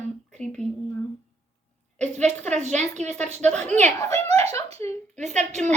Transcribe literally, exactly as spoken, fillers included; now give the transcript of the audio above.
Creepy. No. Wiesz, to teraz rzęski wystarczy do... Nie! Wyjmujesz oczy. Wystarczy mu.